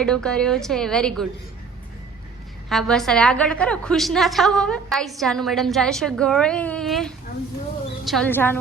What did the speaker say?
કર્યો છે. Very good. હા, બસ હવે આગળ કરો, ખુશ ના થાવ હવે. ગાઈસ, જાનુ મેડમ જાય છે ઘરે. ચલ જાનુ.